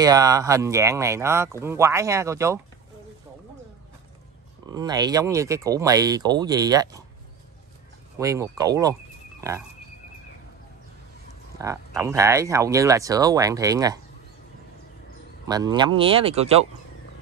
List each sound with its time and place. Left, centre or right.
0.0 s speech: centre
4.6 s speech: centre
8.2 s speech: centre
11.5 s speech: centre
15.4 s speech: centre